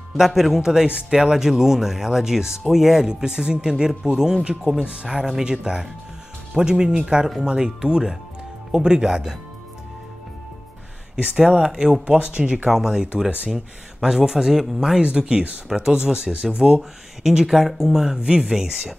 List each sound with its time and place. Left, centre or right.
0.2 s speech: centre
3.1 s speech: centre
5.4 s speech: right
11.3 s speech: centre
12.6 s speech: centre
15.0 s speech: right
17.5 s speech: centre